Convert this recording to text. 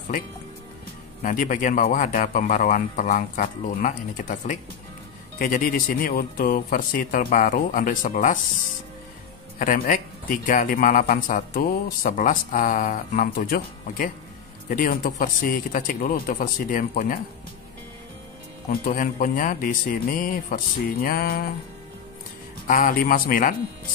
Klik. Nah, di bagian bawah ada pembaruan perangkat lunak, ini kita klik. Oke, jadi di sini untuk versi terbaru Android 11 RMX 3581 11A67. Oke. Jadi untuk versi, kita cek dulu untuk versi di handphonenya. Untuk handphonenya di sini versinya A59.